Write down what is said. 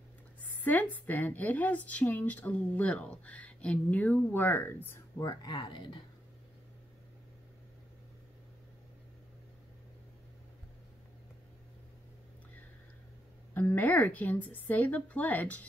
Since then, it has changed a little and new words were added. Americans say the pledge